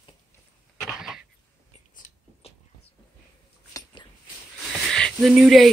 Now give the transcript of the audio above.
The New Day.